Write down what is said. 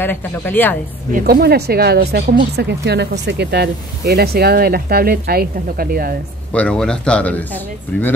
A estas localidades. Bien, ¿cómo es la llegada? O sea, ¿cómo se gestiona, José, qué tal la llegada de las tablets a estas localidades? Bueno, buenas tardes. Primero